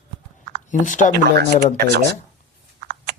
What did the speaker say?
Insta millionaire ಅಂತ ಇದೆ.